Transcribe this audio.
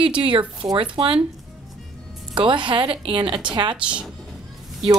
You do your fourth one, go ahead and attach your